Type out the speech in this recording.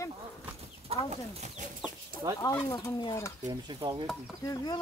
Al canım. Allah'ım yarabbim. Benim için kavga etmeyin. Dövüyorlar.